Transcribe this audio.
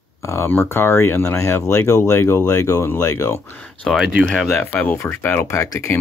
Mercari, and then I have Lego, Lego, Lego, and Lego. So I do have that 501st Battle Pack that came